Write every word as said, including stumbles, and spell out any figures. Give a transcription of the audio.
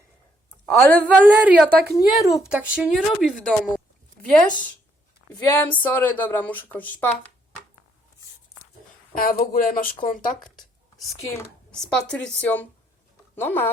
Ale Waleria, tak nie rób, tak się nie robi w domu. Wiesz? Wiem, sorry, dobra, muszę kończyć. Pa. A w ogóle masz kontakt? Z kim? Z Patrycją. No mam.